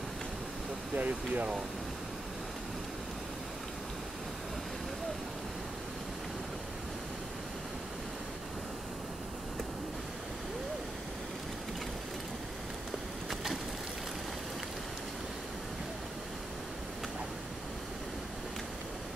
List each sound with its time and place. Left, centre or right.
0.9 s speech: right
13.3 s vehicle: centre